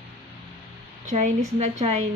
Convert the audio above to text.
Chinese na Chinese.